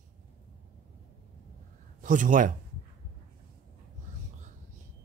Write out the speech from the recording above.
더 좋아요.